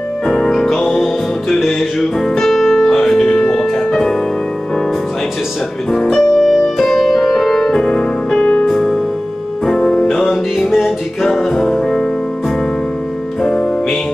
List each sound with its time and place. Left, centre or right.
0.3 s music: centre
6.0 s music: centre; by 8.6 s left
8.6 s music: centre
13.4 s music: centre